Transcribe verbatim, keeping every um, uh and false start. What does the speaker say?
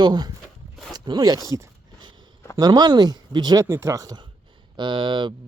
Ну, як хід. Нормальний бюджетний трактор. Е,